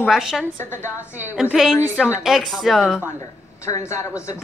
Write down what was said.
Russians and paying some ex Turns out it was the